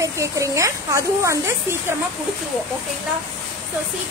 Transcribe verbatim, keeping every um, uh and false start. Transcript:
கேக்குறீங்க, அதுவும் வந்து சீக்கிரமா கொடுத்துருவோம், ஓகேங்களா? ஸோ.